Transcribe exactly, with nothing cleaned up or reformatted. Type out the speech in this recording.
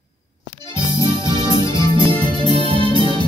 (no speech)